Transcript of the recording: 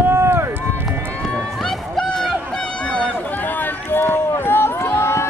Come on, George!